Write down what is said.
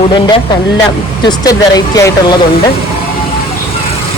വുഡിന്റെ നല്ല twisted variety ആയിട്ടുള്ളതുണ്ട്.